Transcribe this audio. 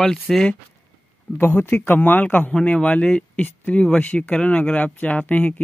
से बहुत ही कमाल का होने वाले स्त्री वशीकरण, अगर आप चाहते हैं कि।